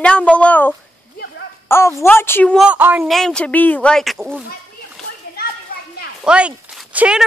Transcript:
Down below of what you want our name to be, like Tanner.